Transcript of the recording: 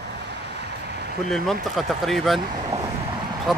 كل المنطقة تقريبا.